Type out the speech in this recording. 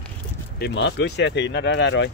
Thì mở cửa xe thì nó đã ra rồi.